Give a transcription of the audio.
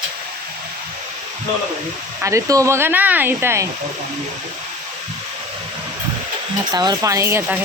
अरे तो बघा ना, इथं आहे. हातावर पाणी घेता.